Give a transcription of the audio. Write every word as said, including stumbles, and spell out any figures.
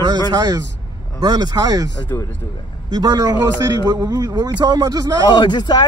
Burn the tires. Burn the tires. Let's do it. Let's do it. We burning the whole city. What, what, we, what we talking about just now? Oh, just tires.